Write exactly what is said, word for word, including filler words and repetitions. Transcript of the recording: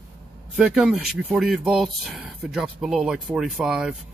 F I C M should be forty-eight volts. If it drops below like forty-five,